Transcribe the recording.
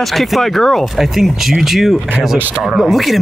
Ass kicked by a girl. I think Juju has a starter. No, look at him.